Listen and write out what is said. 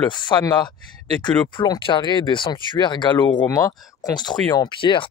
Fana et que le plan carré des sanctuaires gallo-romains construits en pierre.